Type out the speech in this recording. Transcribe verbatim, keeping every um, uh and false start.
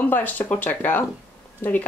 Bomba jeszcze poczeka. Delikatnie.